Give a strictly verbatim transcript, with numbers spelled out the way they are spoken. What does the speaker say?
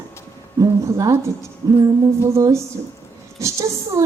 Мов гладить милому волоссю. Щасливо.